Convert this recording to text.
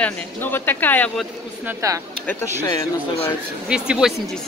Ну вот такая вот вкуснота. Это шея называется. 280.